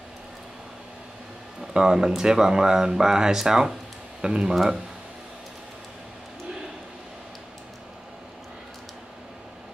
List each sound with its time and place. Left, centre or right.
1.7 s speech: centre